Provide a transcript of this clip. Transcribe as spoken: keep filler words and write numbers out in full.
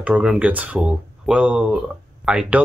Program gets full. Well, I don't.